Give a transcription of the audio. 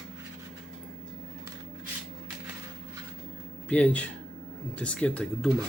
5 dyskietek Dooma.